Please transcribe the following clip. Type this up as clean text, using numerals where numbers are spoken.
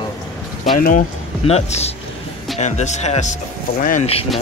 Vinyl nuts, and this has flange